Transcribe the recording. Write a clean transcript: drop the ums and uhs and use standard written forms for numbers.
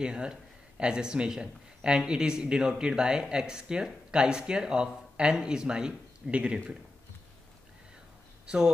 Here as a summation, and it is denoted by x square chi square of n is my degree of freedom. So